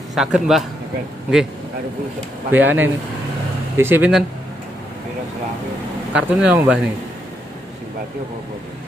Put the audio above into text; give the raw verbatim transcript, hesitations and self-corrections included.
Saged, Mbah. Nggih. B A-ne ini. D C pinten? Piro selawe. Kartune napa, Mbah, nih? Simpati apa apa?